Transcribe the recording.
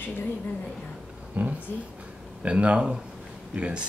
She don't even like that. See? And now you can